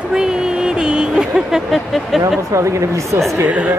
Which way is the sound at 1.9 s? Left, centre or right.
Centre.